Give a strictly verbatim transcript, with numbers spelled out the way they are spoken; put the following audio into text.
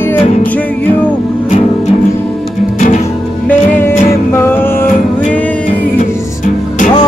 To you memories.